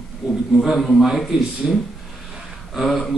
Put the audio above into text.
Обикновено майка и син.